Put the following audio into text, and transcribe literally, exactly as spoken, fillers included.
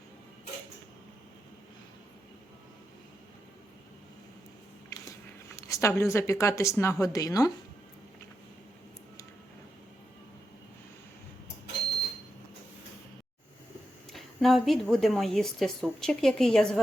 Ставлю запікатись на годину. На обід будемо їсти супчик, який я зварила.